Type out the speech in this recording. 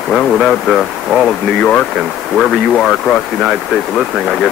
Well, without all of New York and wherever you are across the United States listening, I guess.